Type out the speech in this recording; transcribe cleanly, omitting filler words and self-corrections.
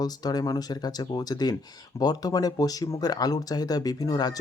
স্তরে মানুষের কাছে পৌঁছে দিন। বর্তমানে পশ্চিমবঙ্গের আলুর চাহিদা বিভিন্ন রাজ্য।